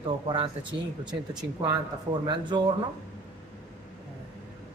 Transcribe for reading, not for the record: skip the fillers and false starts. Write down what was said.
145, 150 forme al giorno.